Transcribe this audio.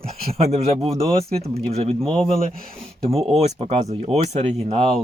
Що в мене вже був досвід, мені вже відмовили. Тому ось показую, ось оригінал.